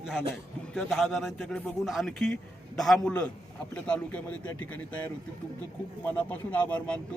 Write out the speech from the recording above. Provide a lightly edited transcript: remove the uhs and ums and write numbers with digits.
झाला आहे. तुमच्या 10 जणांच्याकडे बघून आणखी 10 मुलं आपल्या तालुक्यामध्ये त्या ठिकाणी तयार होतील. तुमचं खूप मनापासून आभार मानतो.